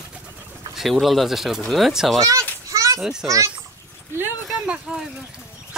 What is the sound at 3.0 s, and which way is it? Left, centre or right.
Speech, centre.